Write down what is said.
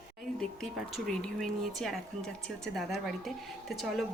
দেখতেই পাচ্ছ রেডি হয়ে নিয়েছি, আর এখন যাচ্ছি হচ্ছে দাদার বাড়িতে। তো চলো।